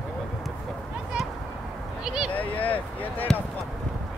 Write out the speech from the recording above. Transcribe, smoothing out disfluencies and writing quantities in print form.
Jest, nie teraz.